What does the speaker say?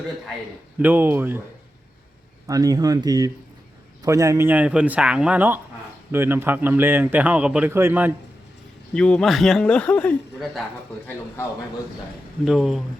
เรือนไทยนี่ โดย อันนี้เฮือนที่พ่อใหญ่แม่ใหญ่เพิ่นสร้างมาเนาะ โดยน้ำพักน้ำแรง แต่เฮาก็บ่ได้เคยมาอยู่มาหยังเลย ดูหน้าต่างครับ เปิดให้ลมเข้าไม่เบิกเลย โดย